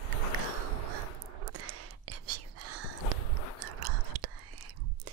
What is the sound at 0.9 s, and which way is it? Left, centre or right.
Whispering, right.